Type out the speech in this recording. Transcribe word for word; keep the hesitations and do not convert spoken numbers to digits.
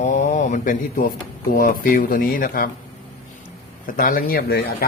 มันเป็นที่ตัวตัวฟิวส์ตัวนี้นะครับ สตาร์ทแล้วเงียบเลยอาการ